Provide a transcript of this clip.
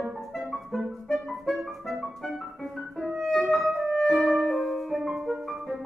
(no speech)